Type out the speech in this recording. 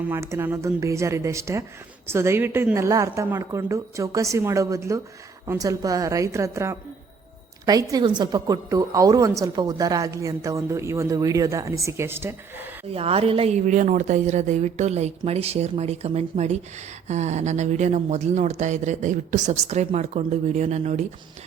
ಮಾಡ್ತೀನಿ ಅನ್ನೋದೊಂದು ಬೇಜಾರಿದೆ ಅಷ್ಟೇ. ಸೊ ದಯವಿಟ್ಟು ಇದನ್ನೆಲ್ಲ ಅರ್ಥ ಮಾಡಿಕೊಂಡು ಚೌಕಸಿ ಮಾಡೋ ಬದಲು ಒಂದು ಸ್ವಲ್ಪ ರೈತರ ಹತ್ರ, ರೈತರಿಗೆ ಒಂದು ಸ್ವಲ್ಪ ಕೊಟ್ಟು ಅವರು ಒಂದು ಸ್ವಲ್ಪ ಉದ್ಧಾರ ಆಗಲಿ ಅಂತ ಈ ಒಂದು ವಿಡಿಯೋದ ಅನಿಸಿಕೆ ಅಷ್ಟೇ. ಯಾರೆಲ್ಲ ಈ ವಿಡಿಯೋ ನೋಡ್ತಾ ಇದ್ದೀರಾ, ದಯವಿಟ್ಟು ಲೈಕ್ ಮಾಡಿ, ಶೇರ್ ಮಾಡಿ, ಕಮೆಂಟ್ ಮಾಡಿ. ನನ್ನ ವಿಡಿಯೋನ ಮೊದಲು ನೋಡ್ತಾ ಇದ್ದರೆ ದಯವಿಟ್ಟು ಸಬ್ಸ್ಕ್ರೈಬ್ ಮಾಡಿಕೊಂಡು ವಿಡಿಯೋನ ನೋಡಿ.